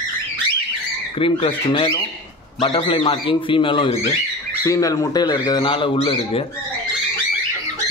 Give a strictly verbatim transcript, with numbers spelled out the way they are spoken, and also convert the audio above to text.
Cream crust மேலும் butterfly marking ஃபீமேலும் இருக்குது. Female முட்டையில் இருக்கிறதுனால உள்ளே இருக்குது.